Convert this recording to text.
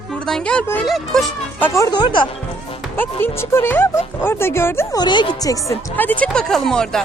Buradan gel böyle koş. Bak orada orada. Bak bin çık oraya bak orada gördün mü oraya gideceksin. Hadi çık bakalım orada.